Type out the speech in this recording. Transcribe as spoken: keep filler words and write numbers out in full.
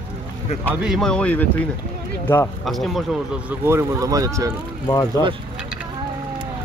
A vi imaju ovo i vitrine. Da. A s njim možemo da dogovorimo za manje cijene. Ma da. Razumeš?